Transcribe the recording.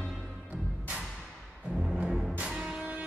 (no speech)